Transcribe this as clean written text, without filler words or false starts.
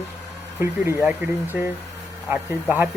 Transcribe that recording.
फुलकिडी या किडींचे 8 ते 10.